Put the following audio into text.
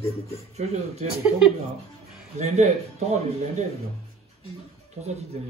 ཅོ་ཅོ་དེ་རེད་ཐོག་མི་ཡང་ལས་འབྲས་ཐོག་རེད་ལས་འབྲས་རེད། ཐོག་ས་ཅི་དེ།